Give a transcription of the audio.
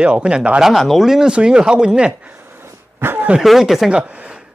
그냥 나랑 안 어울리는 스윙을 하고 있네. 이렇게 생각.